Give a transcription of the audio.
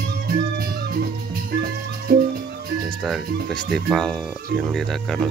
Pesta festival yang diadakan.